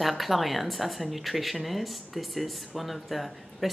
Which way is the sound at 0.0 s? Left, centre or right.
Centre.